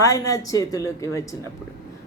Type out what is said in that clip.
ఆయన చేతిలోకి వచ్చినప్పుడు.